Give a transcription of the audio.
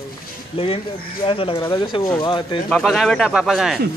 लेकिन ऐसा लग रहा था जैसे वो होगा। पापा कहाँ है बेटा, पापा कहाँ है?